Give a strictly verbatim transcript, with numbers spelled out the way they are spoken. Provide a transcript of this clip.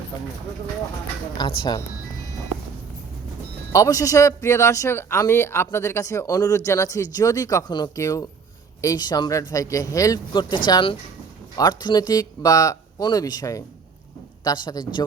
আচ্ছা, অবশেষে প্রিয় দর্শক, আমি আপনাদের কাছে অনুরোধ জানাচ্ছি, যদি কখনো কেউ এই সম্রাট ভাইকে হেল্প করতে চান অর্থনৈতিক বা কোনো বিষয়ে, তার সাথে যোগ।